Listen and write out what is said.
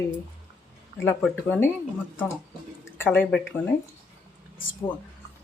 ఇలా పట్టుకొని మొత్తం కలయి పెట్టుకొని స్పూన్.